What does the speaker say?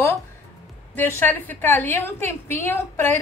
Vou deixar ele ficar ali um tempinho para ele.